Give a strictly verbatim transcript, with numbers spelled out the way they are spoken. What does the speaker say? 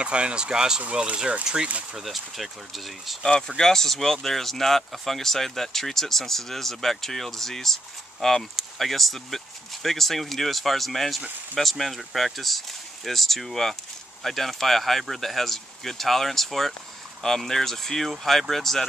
Identifying as Goss's wilt, is there a treatment for this particular disease? Uh, for Goss's wilt, there is not a fungicide that treats it since it is a bacterial disease. Um, I guess the biggest thing we can do as far as the management, best management practice is to uh, identify a hybrid that has good tolerance for it. Um, there's a few hybrids that